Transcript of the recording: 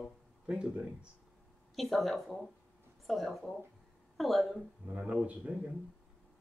Think of things. He's so helpful. So helpful. I love him. And I know what you're thinking.